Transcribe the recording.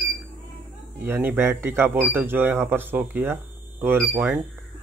यानी बैटरी का वोल्टेज जो यहाँ पर शो किया 12.